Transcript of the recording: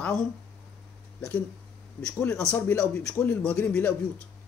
معاهم، لكن مش كل الأنصار بيلاقوا مش كل المهاجرين بيلاقوا بيوت.